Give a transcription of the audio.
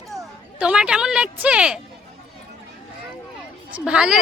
তোমার কেমন লাগছে? ভালো।